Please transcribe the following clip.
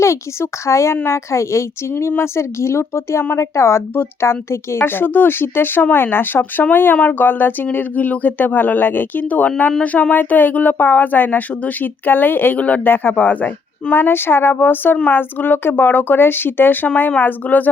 কিছু খাই আর না খাই, এই চিংড়ি মাছের ঘিলুর প্রতি আমার একটা অদ্ভুত টান থেকে। আর শুধু শীতের সময় না, সব সময়ই আমার গলদা চিংড়ির ঘিলু খেতে ভালো লাগে। কিন্তু অন্যান্য সময় তো এগুলো পাওয়া যায় না, শুধু শীতকালেই এগুলোর দেখা পাওয়া যায়। মানে সারা বছর মাছগুলোকে বড় করে শীতের সময় মাছগুলো।